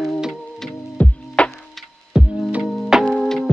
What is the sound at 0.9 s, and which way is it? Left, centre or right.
Music, left.